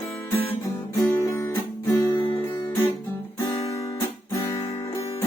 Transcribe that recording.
(no speech)